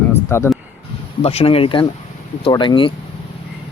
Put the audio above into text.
ഉസ്താദ് ഭക്ഷണം കഴിക്കാൻ തുടങ്ങി.